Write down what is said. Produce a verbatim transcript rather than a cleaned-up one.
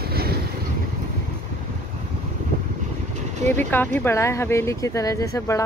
ये भी काफ़ी बड़ा है, हवेली की तरह जैसे बड़ा।